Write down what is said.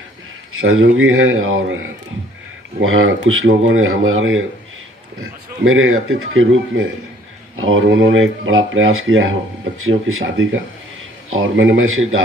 सहयोगी हैं और वहाँ कुछ लोगों ने हमारे मेरे अतिथि के रूप में और उन्होंने एक बड़ा प्रयास किया है बच्चियों की शादी का, और मैंने मैसेज डाला।